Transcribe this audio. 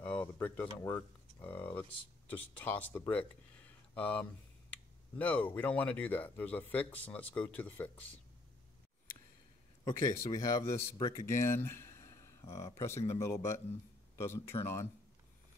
Oh, the brick doesn't work. Let's just toss the brick. No, we don't want to do that. There's a fix, and let's go to the fix. Okay, so we have this brick again. Pressing the middle button doesn't turn on.